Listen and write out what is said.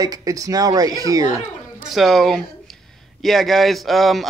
It's now right here. So, yeah, guys,